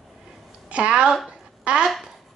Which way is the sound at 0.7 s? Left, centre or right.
Right.